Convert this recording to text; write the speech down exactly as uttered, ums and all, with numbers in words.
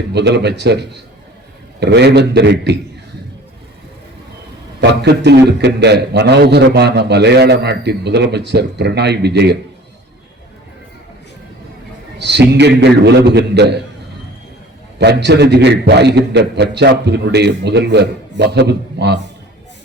முதலமைச்சர் ரேவந்த் ரெட்டி, பக்கத்தில் இருக்கின்ற மனோகரமான மலையாள நாட்டின் முதலமைச்சர் பினராயி விஜயன், சிங்கங்கள் உலவுகின்ற, பஞ்சநதிகள் பாய்கின்ற பஞ்சாபினுடைய முதல்வர் பகவந்த் மான்.